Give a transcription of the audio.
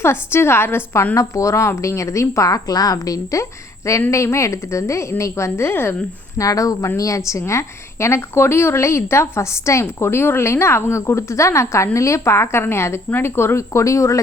First harvest பண்ண போகிறோம் அப்படிங்கிறதையும் பார்க்கலாம் அப்படின்ட்டு ரெண்டையுமே எடுத்துகிட்டு வந்து இன்றைக்கி வந்து நடவு பண்ணியாச்சுங்க. எனக்கு கொடியுருளை இதுதான் ஃபஸ்ட் டைம். கொடியுருளைன்னு அவங்க கொடுத்து தான் நான் கண்ணுலேயே பார்க்குறேனே. அதுக்கு முன்னாடி கொடியுருளை.